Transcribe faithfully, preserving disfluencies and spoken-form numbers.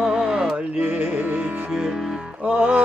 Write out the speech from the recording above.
Галече.